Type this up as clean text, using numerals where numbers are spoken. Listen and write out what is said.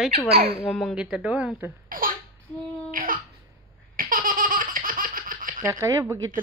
Saya cuma ngomong gitu doang tuh. Kakaknya begitu.